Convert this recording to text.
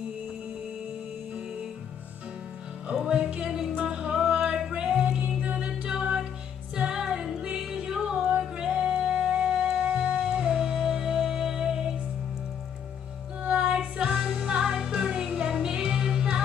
Awakening my heart, breaking through the dark, suddenly your grace, like sunlight burning at midnight.